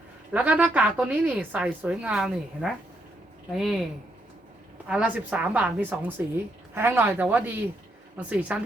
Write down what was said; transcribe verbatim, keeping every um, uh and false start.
แล้วก็หน้ากากตัวนี้นี่ใส่สวยงามนี่เห็นไหม นี่ อันละสิบสามบาทมีสองสีแพงหน่อยแต่ว่าดีมันสี่ชั้น